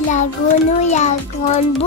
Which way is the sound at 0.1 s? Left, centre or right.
Left.